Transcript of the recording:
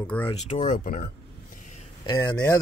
Garage door opener. And the other